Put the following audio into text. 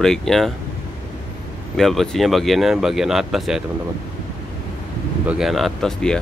Brake-nya dia posisinya bagiannya bagian atas ya teman-teman, bagian atas dia.